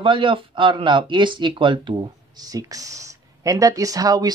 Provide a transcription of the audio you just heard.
Value of r now is equal to 6. And that is how we